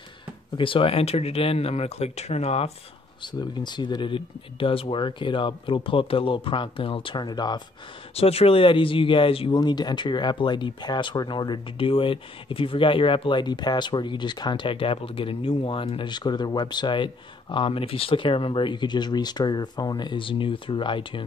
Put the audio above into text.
Okay, so I entered it in. I'm going to click turn off so that we can see that it does work. It'll pull up that little prompt and it'll turn it off. So it's really that easy, you guys. You will need to enter your Apple ID password in order to do it. If you forgot your Apple ID password, you can just contact Apple to get a new one. Just go to their website. And if you still can't remember it, you could just restore your phone as new through iTunes.